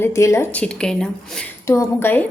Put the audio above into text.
তেল আর ছিটকায় না। তো গায়ে।